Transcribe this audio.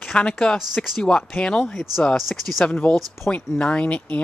Konica 60 watt panel. It's 67 volts, 0.9